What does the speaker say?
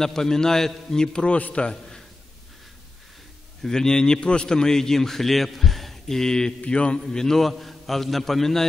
Напоминает не просто, вернее, не просто мы едим хлеб и пьем вино, а напоминает.